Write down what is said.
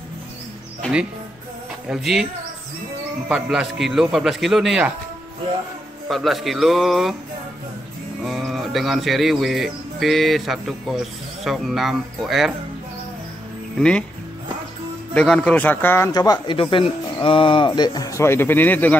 Ini LG 14 kilo, 14 kilo nih ya. 14 kilo dengan seri WP106OR. Ini dengan kerusakan, coba hidupin, Dek, coba hidupin ini dengan.